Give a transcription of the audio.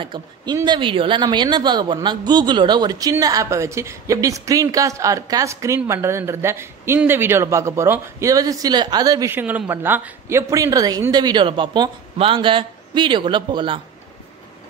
வணக்கம். இந்த வீடியோவில் நம்ம என்ன பார்க்க போறோம்னா, கூகுளோட ஒரு சின்ன ஆப்பை வச்சு எப்படி screen cost R caste screen பண்ணுறதுன்றத இந்த வீடியோவில் பார்க்க போகிறோம். இதை வச்சு சில அதர் விஷயங்களும் பண்ணலாம். எப்படின்றத இந்த வீடியோவில் பார்ப்போம். வாங்க வீடியோக்குள்ளே போகலாம்.